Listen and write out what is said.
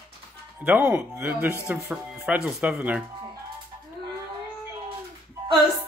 Don't. There's some fragile stuff in there. A